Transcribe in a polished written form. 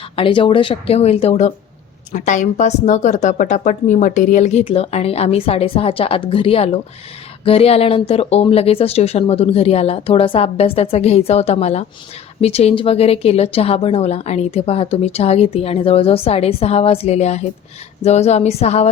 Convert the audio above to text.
आणि जेवढं शक्य होईल तेवढं टाईमपास न करता पटापट मी मटेरियल घेतलं आणि आम्ही 6:30च्या आत घरी आलो. घरी आल्यानंतर ओम लगेचच ट्युशनमधून घरी आला. थोडासा अभ्यास त्याचा घ्यायचा होता मला. मी चेंज वगैरे केलं, चहा बनवला आणि इथे पहा तुम्ही चहा घेते आणि जवळजवळ 6:30 वाजलेले आहेत. जवळजवळ आम्ही 6.